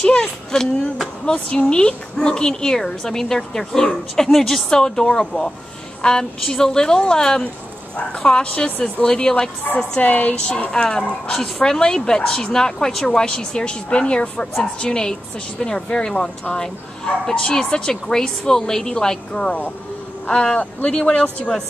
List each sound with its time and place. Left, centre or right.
0.0 s a woman's voice: centre
10.7 s a woman's voice: centre